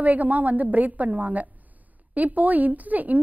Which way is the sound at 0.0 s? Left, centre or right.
Right.